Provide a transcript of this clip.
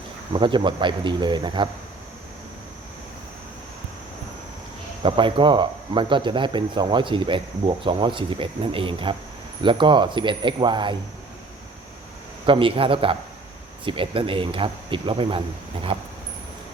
มันก็จะหมดไปพอดีเลยนะครับ ต่อไปก็มันก็จะได้เป็น 241 บวก 241 นั่นเองครับ แล้วก็ 11xy ก็มีค่าเท่ากับ 11 นั่นเองครับ ติดลบให้มันนะครับ